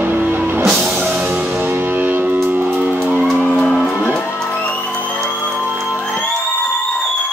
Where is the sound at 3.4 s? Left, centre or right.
Centre.